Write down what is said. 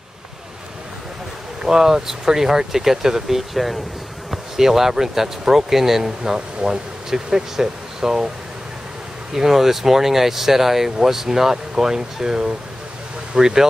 Well, it's pretty hard to get to the beach and see a labyrinth that's broken and not want to fix it. So even though this morning I said I was not going to rebuild.